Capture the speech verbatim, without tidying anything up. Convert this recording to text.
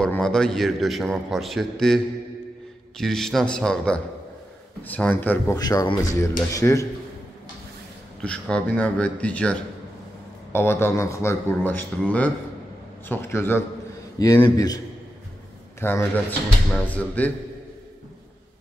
Formada yer döşəmə parketdir. Girişdən sağda sanitar qovşağımız yerləşir. Duş kabina və digər avadanlıqlar quruluşdurulub. Çox gözəl yeni bir təmirdən çıxmış mənzildir.